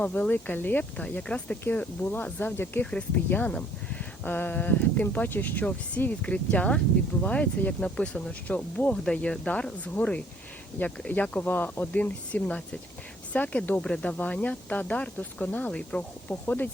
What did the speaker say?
Велика лепта якраз таки була завдяки християнам. Тим паче, що всі відкриття відбуваються, як написано, що Бог дає дар згори, як Якова 1,17. Всяке добре давання та дар досконалий походить.